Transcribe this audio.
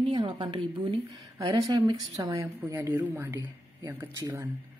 Ini yang 8.000 nih, akhirnya saya mix sama yang punya di rumah deh, yang kecilan.